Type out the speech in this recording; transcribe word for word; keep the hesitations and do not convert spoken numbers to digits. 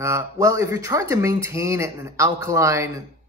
Uh, well, if you're trying to maintain an alkaline